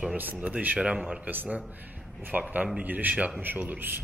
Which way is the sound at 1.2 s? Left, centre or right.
Right.